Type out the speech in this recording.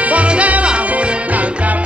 Por debajo de la capa.